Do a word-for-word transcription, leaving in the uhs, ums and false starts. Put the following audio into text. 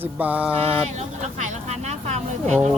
สิบบาท ใช่แล้วเราขายราคาหน้าฟาร์มเลย โอ้